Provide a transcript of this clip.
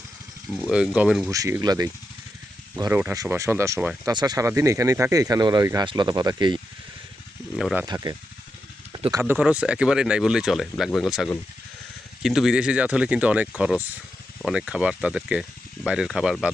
গমের ভুসি এগুলা দেই ঘরে ওঠার সময়, সন্ধ্যার সময়। তাছাড়া সারাদিন এখানেই থাকে, এখানে ওরা ওই ঘাস লতা পাতা খেয়েই ওরা থাকে। তো খাদ্য খরচ একেবারে নাই বললেই চলে ব্ল্যাক বেঙ্গল ছাগল। কিন্তু বিদেশি জাত হলে কিন্তু অনেক খরচ, অনেক খাবার তাদেরকে, বাইরের খাবার বা।